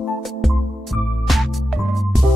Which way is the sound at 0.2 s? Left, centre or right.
Centre.